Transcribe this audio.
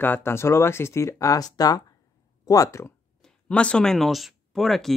K tan solo va a existir hasta 4. Más o menos por aquí.